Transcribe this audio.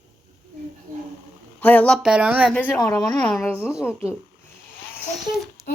Hay Allah belanı vermesin, arabanın anasını soktu. Sakın.